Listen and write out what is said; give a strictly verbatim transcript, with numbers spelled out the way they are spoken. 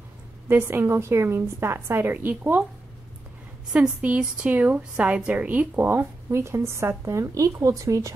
This angle here means that side are equal. Since these two sides are equal, we can set them equal to each